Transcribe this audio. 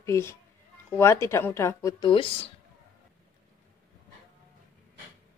Lebih kuat, tidak mudah putus.